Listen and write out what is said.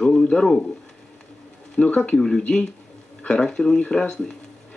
Тяжелую дорогу. Но, как и у людей, характеры у них разные.